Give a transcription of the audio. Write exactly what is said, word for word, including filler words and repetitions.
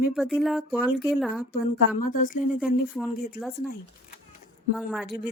मी पतीला कॉल केला, पण कामात असल्याने त्यांनी फोन घेतलाच नाही. मग माझी.